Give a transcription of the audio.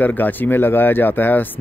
गाची में लगाया जाता है।